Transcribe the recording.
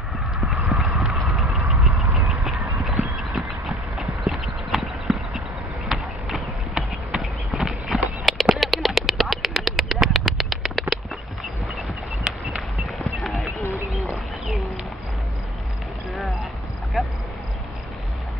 Good girl. Back up.